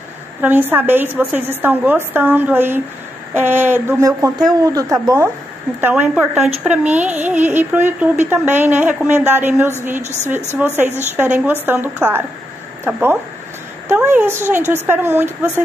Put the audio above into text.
Pra mim saber se vocês estão gostando aí do meu conteúdo, tá bom? Então é importante pra mim e pro YouTube também, né? Recomendarem meus vídeos se vocês estiverem gostando, claro, tá bom? Então é isso, gente. Eu espero muito que vocês